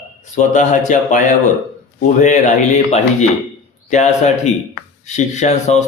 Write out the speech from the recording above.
स्वतःच्या पायावर उभे राहिले पाहिजे. त्यासाठी शिक्षण संस्था.